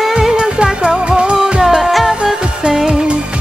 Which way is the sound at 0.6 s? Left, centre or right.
Right.